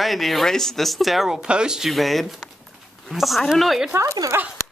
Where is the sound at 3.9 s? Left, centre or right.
Right.